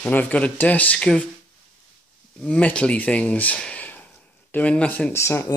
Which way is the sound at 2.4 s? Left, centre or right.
Centre.